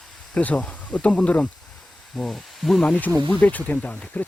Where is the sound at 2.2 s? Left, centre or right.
Centre.